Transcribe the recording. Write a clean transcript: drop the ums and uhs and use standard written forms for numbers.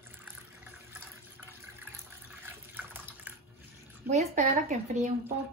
Voy a esperar a que enfríe un poco.